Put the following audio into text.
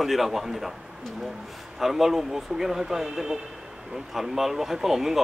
이라고 합니다. 뭐 다른 말로 뭐 소개를 할까 했는데 뭐 다른 말로 할 건 없는 것.